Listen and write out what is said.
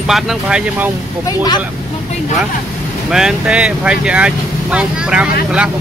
បាត់ហ្នឹងប្រហែលជាម៉ោង6កន្លះ ម៉ោង2 មែនទេប្រហែលជាអាចម៉ោង5កន្លះ។